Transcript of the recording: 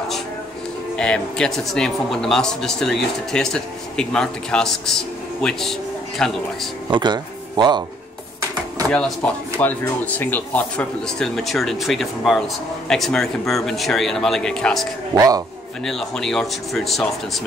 Gets its name from when the master distiller used to taste it, he'd mark the casks with candle wax. Okay. Wow. Yellow Spot, 12-year-old single pot triple distilled, matured in 3 different barrels, ex-American bourbon, sherry and a Malaga cask. Wow. Vanilla, honey, orchard fruit, soft and smooth.